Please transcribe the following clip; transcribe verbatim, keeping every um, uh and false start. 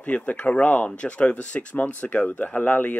Of the Quran just over six months ago, the Hilali.